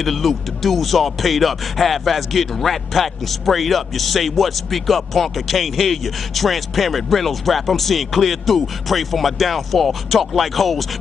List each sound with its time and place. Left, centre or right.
0.0 s speech: centre